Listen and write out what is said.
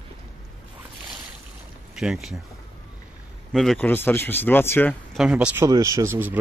Pięknie. My wykorzystaliśmy sytuację. Tam chyba z przodu jeszcze jest uzbrojony.